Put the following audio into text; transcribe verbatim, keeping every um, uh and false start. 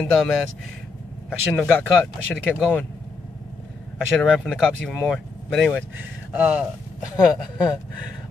Dumbass. I shouldn't have got caught. I should have kept going. I should have ran from the cops even more. But anyways, uh,